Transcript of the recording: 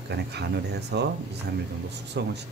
약간의 간을 해서 2, 3일 정도 숙성을.